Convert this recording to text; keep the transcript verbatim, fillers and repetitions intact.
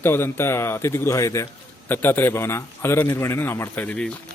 ವಾದಂಥ ಅತಿಥಿ ಗೃಹ ಇದೆ, ದತ್ತಾತ್ರೇಯ ಭವನ, ಅದರ ನಿರ್ವಹಣೆಯನ್ನು ನಾವು ಮಾಡ್ತಾ ಇದ್ದೀವಿ.